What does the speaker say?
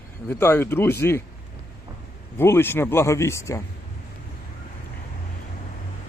Вітаю, друзі! Вуличне благовістя.